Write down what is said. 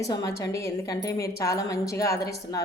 So much అండి. ఎందుకంటే మీరు చాలా మంచిగా ఆదరిస్తున్నారు.